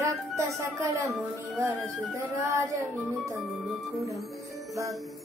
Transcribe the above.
రక్త సకల మునివర సుధరాజ వినుత గురుకులం.